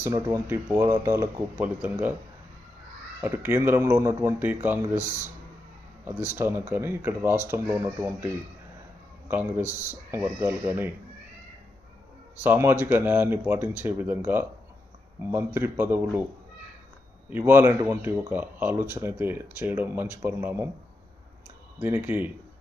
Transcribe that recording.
చేస్తున్నటువంటి పోరాటాలకు ఫలితంగా అటు కేంద్రంలో ఉన్నటువంటి కాంగ్రెస్ అధిష్టానం కానీ, ఇక్కడ రాష్ట్రంలో ఉన్నటువంటి కాంగ్రెస్ వర్గాలు కానీ సామాజిక న్యాయాన్ని పాటించే విధంగా మంత్రి పదవులు ఇవ్వాలనేటువంటి ఒక ఆలోచన అయితే చేయడం మంచి పరిణామం. దీనికి.